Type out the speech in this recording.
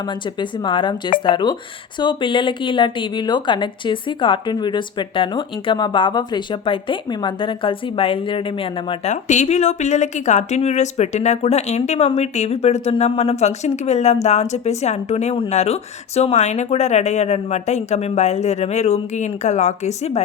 అని చెప్పేసి మారం చేస్తారు. సో పిల్లలకి ఇలా టీవీలో కనెక్ట్ చేసి కార్టూన్ వీడియోస్ పెట్టాను. ఇంకా మా బావ ఫ్రెష్ అప్ అయితే మేమందరం కలిసి బయలుదేరడమే అన్నమాట. టీవీలో పిల్లలకి కార్టూన్ వీడియోస్ పెట్టినా కూడా ఏంటి మమ్మీ టీవీ పెడుతున్నాం, మనం ఫంక్షన్కి వెళ్దాం దా అని చెప్పేసి అంటూనే ఉన్నారు. సో మా ఆయన కూడా రెడీ అయ్యాడనమాట. ఇంకా మేము బయలుదేరడమే. రూమ్కి ఇంకా లాక్ వేసి.